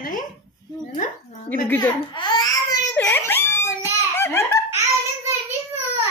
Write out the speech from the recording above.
ये।